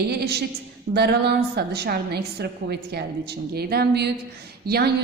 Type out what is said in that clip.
eşit. Daralansa dışarıdan ekstra kuvvet geldiği için G'den büyük. Yan